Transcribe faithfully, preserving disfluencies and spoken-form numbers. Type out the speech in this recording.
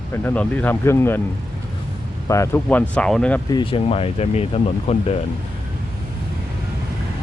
เป็นถนนที่ทำเครื่องเงิน แต่ทุกวันเสาร์นะครับที่เชียงใหม่จะมีถนนคนเดิน